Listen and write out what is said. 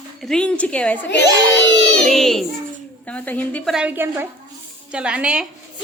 રીંછ કહેવાય. શું કહેવાય? રીંછ. તમે તો હિન્દી પર આવી ગયા ને ભાઈ. ચલો, આને?